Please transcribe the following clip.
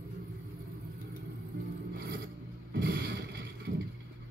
(no speech)